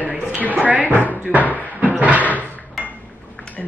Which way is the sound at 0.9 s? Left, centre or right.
Left.